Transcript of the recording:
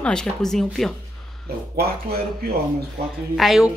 Não, acho que a cozinha é o pior. É, o quarto era o pior, mas o quarto a gente... Aí o